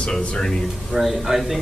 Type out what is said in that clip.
So is there any? Right. I think.